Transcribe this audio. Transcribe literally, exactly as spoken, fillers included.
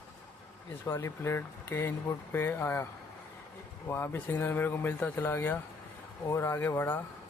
इस वाली प्लेट के इनपुट पे आया, वहाँ भी सिग्नल मेरे को मिलता चला गया और आगे बढ़ा।